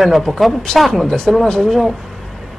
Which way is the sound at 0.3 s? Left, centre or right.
Centre.